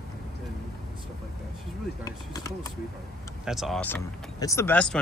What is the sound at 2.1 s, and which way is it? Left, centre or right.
Speech, centre.